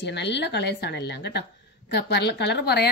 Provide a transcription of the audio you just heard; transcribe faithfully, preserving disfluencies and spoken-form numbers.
നല്ല കളേഴ്സാണ് എല്ലാം കേട്ടോ. കളർ പറയാൻ.